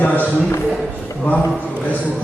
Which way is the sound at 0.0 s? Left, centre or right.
Left.